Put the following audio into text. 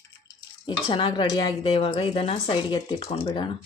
ಇದು ಚೆನ್ನಾಗಿ ರೆಡಿಯಾಗಿದೆ. ಇವಾಗ ಇದನ್ನು ಸೈಡ್ಗೆ ಎತ್ತಿಟ್ಕೊಂಡು ಬಿಡೋಣ.